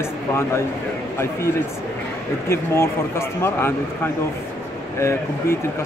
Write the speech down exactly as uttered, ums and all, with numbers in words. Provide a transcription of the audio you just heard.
Brand. I I feel it's it give more for customer and it kind of uh, compete.